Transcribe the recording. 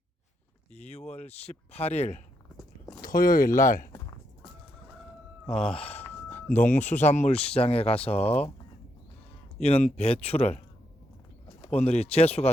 2월 18일 토요일 날 농수산물 시장에 가서 이는 배추를 오늘이 제수가.